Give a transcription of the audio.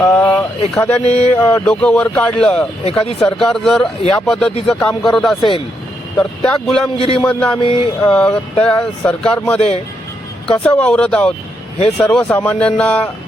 एखाद्याने डोकं वर काढलं, एखादी सरकार जर या पद्धतीचं काम करत असेल तर त्या गुलामगिरीमधनं आम्ही त्या सरकारमध्ये कसं वावरत आहोत हे सर्वसामान्यांना.